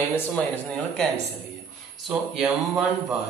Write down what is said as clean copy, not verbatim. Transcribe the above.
മൈനസും മൈനസും നിങ്ങൾ ക്യാൻസൽ ചെയ്യുക. So m1 by